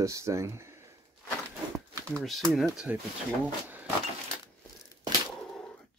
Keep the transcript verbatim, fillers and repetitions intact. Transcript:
This thing. Never seen that type of tool.